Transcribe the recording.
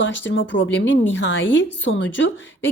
Ulaştırma probleminin nihai sonucu ve